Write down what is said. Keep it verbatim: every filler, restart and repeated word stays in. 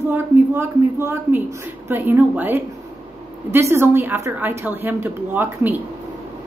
Block me, block me, block me. But you know what? This is only after I tell him to block me.